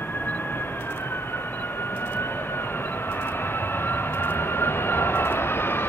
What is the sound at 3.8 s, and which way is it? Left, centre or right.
Vehicle, left.